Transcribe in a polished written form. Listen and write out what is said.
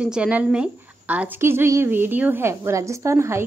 Channel में। आज की जो ये वीडियो है वो राजस्थान हाई।